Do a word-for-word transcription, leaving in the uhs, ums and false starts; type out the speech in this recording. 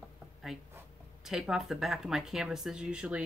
I tape off the back of my canvases usually.